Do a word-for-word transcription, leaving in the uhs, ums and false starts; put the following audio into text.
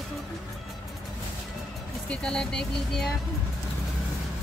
Suit. इसके colour देख लीजिए आप।